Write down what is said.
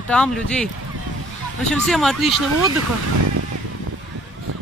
Там людей. В общем, всем отличного отдыха.